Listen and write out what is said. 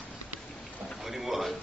21.